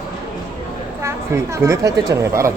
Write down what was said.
그네 탈 때처럼 해봐. 알았지?